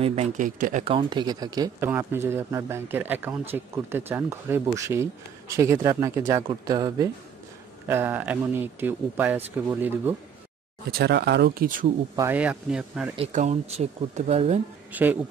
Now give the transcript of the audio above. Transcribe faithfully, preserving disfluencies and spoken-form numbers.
ব্যাংকে একটি অ্যাকাউন্ট থেকে থাকে এবং আপনি যদি আপনার ব্যাংকের অ্যাকাউন্ট চেক করতে চান ঘরে বসেই, সেক্ষেত্রে আপনাকে যা করতে হবে এমনই একটি উপায় আজকে বলে দিব। এছাড়া আরও কিছু উপায়ে আপনি আপনার অ্যাকাউন্ট চেক করতে পারবেন। সেই।